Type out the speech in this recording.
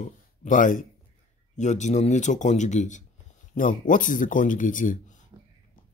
By your denominator conjugate. Now, what is the conjugate here?